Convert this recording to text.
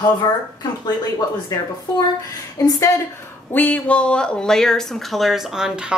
Cover completely what was there before. Instead, we will layer some colors on top.